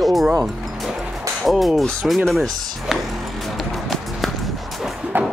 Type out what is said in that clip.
All wrong. Oh, swing and a miss.